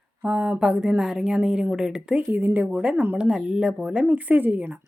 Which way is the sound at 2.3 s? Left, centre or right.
Right.